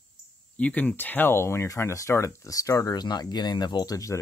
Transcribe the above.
You can tell when you're trying to start it, the starter is not getting the voltage that